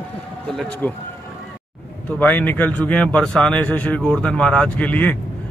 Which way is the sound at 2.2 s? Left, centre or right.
Left.